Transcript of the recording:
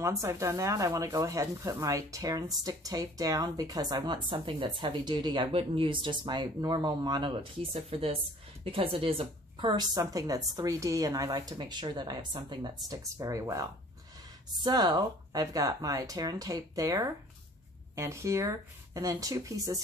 Once I've done that, I want to go ahead and put my tear and stick tape down because I want something that's heavy duty. I wouldn't use just my normal monoadhesive for this because it is a purse, something that's 3D, and I like to make sure that I have something that sticks very well. So I've got my tear and tape there and here, and then two pieces.